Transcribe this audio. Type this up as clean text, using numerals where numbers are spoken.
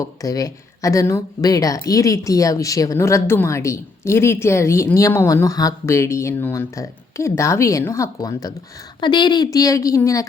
ಹೋಗ್ತೇವೆ. ಅದನ್ನು ಬೇಡ, ಈ ರೀತಿಯ ವಿಷಯವನ್ನು ರದ್ದು ಮಾಡಿ, ಈ ರೀತಿಯ ನಿಯಮವನ್ನು ಹಾಕಬೇಡಿ ಎನ್ನುವಂಥಕ್ಕೆ ದಾವೆಯನ್ನು ಹಾಕುವಂಥದ್ದು. ಅದೇ ರೀತಿಯಾಗಿ ಹಿಂದಿನ.